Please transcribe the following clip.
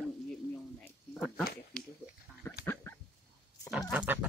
Get me on that camera. If you do it, fine.